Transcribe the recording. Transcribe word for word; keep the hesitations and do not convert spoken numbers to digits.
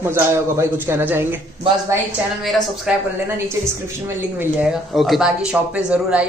मजा आया होगा भाई, कुछ कहना चाहेंगे? बस भाई चैनल मेरा सब्सक्राइब कर लेना, नीचे डिस्क्रिप्शन में लिंक मिल जाएगा। और ओके। बाकी शॉप पे जरूर आइए।